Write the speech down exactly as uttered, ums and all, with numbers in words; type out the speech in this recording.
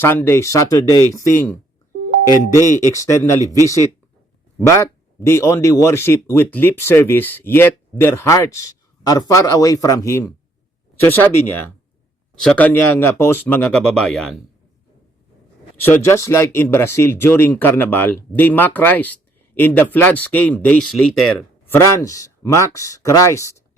Sunday, Saturday thing, and they externally visit. But they only worship with lip service, yet their hearts are far away from Him. So sabi niya, sa kanyang uh, post, mga kababayan, so just like in Brazil during Carnival, they mock Christ. And the floods came days later. France mocks Christ.